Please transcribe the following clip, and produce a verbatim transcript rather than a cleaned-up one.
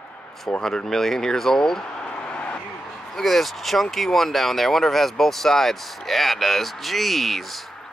four hundred million years old. Look at this chunky one down there. I wonder if it has both sides. Yeah, it does. Jeez.